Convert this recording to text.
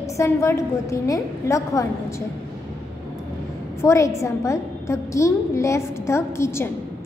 Action word ગોતીને લખવાનો છે. For example, the king left the kitchen.